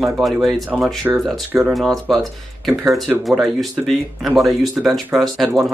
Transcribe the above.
My body weight, I'm not sure if that's good or not, but compared to what I used to be and what I used to bench press at